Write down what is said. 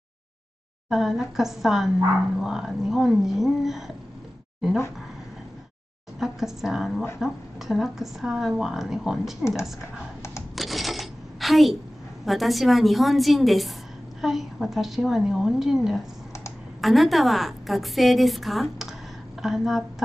田中さんは日本人？ No. 田中さんは、 No. 田中さんは日本人ですか？はい、私は日本人です。はい、私は日本人です。あなたは学生ですか？あなた。